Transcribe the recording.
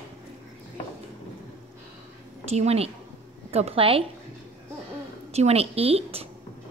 Do you want to go play? Do you want to eat?